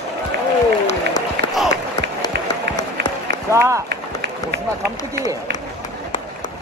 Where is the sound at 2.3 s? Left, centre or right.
Right.